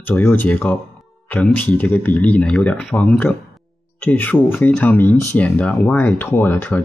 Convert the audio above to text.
左右结构，整体这个比例呢有点方正。这树非常明显的外拓的特。